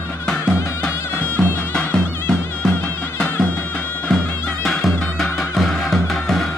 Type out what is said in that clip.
(no speech)